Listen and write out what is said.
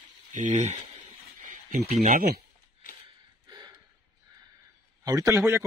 Empinado. Ahorita les voy a